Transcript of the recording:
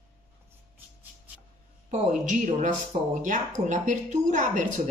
Poi giro la sfoglia con l'apertura verso